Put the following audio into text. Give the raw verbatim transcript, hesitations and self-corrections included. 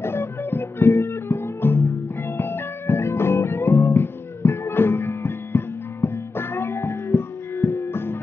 (no speech)